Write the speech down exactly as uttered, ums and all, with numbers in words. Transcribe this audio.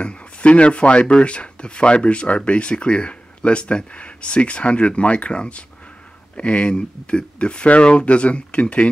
Thinner fibers, the fibers are basically less than six hundred microns, and the, the ferrule doesn't contain